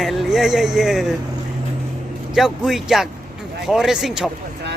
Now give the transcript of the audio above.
เยอะเยอะเยอะเจ้ากุยจากฮอเรซิ่งช็อป